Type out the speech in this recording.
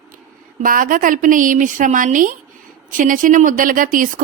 బాగా కలిపిన ఈ మిశ్రమాన్ని చిన్న చిన్న ముద్దలుగా తీసుకు.